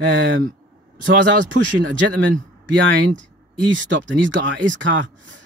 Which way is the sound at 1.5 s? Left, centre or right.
Right.